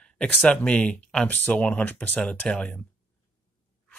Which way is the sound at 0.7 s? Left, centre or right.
Centre.